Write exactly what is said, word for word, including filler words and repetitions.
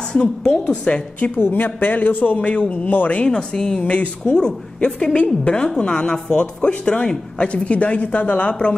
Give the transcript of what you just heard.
No ponto certo. Tipo, minha pele, eu sou meio moreno, assim, meio escuro. Eu fiquei bem branco na, na foto, ficou estranho. Aí tive que dar uma editada lá para